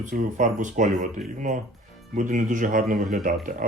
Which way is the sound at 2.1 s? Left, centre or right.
Right.